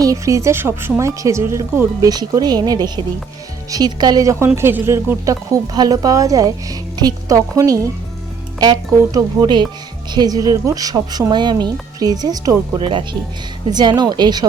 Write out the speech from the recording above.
ফ্রিজে সবসময় খেজুরের গুড় বেশি করে এনে রেখে দিই। শীতকালে যখন খেজুরের গুড়টা খুব ভালো পাওয়া যায়, ঠিক তখনই এক কৌটো ভরে খেজুরের গুড় সবসময় আমি ফ্রিজে স্টোর করে রাখি, যেন এইসব।